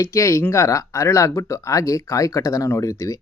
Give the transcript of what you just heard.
ಅಡಿಕೆ ಹಿಂಗಾರ ಅರಳಾಗ್ಬಿಟ್ಟು ಹಾಗೆ ಕಾಯಿ ಕಟ್ಟೋದನ್ನು ನೋಡಿರ್ತೀವಿ.